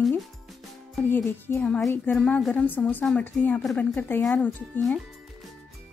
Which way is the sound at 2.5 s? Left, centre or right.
Left.